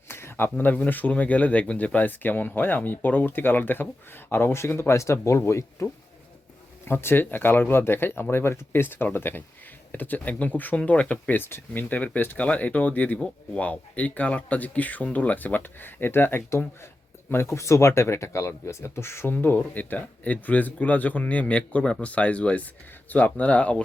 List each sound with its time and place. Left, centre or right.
0.1 s a sound: left
0.6 s speech: left
6.8 s speech: left
11.3 s speech: left
17.2 s speech: left
19.3 s speech: left